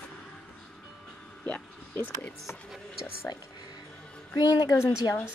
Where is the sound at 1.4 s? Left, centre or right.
Left.